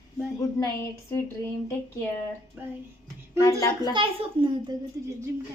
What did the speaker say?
Bye. Good night, sweet dream, take care. Bye. काढला आपला. काय स्वप्न होतं ग तुझे ड्रीम?